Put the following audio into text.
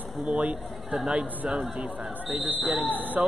Exploit the Knights zone defense. They're just getting so